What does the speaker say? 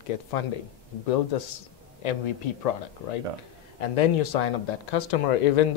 Get funding, build this MVP product, right? Yeah. And then you sign up that customer, even